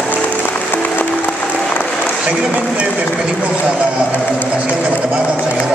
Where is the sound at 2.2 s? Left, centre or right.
Right.